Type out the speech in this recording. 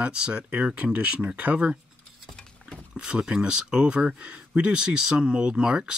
That's that air conditioner cover. Flipping this over, we do see some mold marks.